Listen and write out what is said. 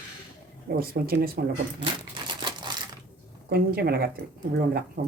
ஒரு ஸ்பூன் சின்ன ஸ்பூனில் போட்டுக்கலாம். கொஞ்சம் மிளகாத்தூள், இவ்வளோண்டு தான்.